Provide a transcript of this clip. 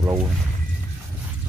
Lu.